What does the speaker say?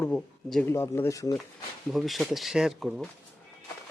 যেগুলো আপনাদের সঙ্গে ভবিষ্যতে শেয়ার করব।